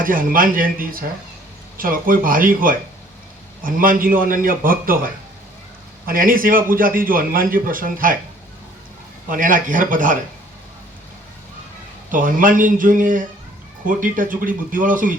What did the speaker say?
આજે હનુમાન જયંતિ છે. ચલો, કોઈ ભાવિક હોય, હનુમાનજીનો અનન્ય ભક્ત હોય અને એની સેવા પૂજાથી જો હનુમાનજી પ્રસન્ન થાય અને એના ઘેર પધારે, તો હનુમાનજીને જોઈને ખોટી ટચુકડી બુદ્ધિવાળો શું?